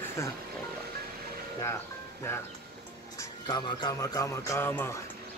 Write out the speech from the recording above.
Ya, ya. Cama, cama, cama, cama.